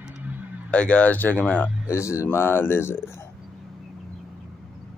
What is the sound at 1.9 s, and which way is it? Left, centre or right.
Speech, left.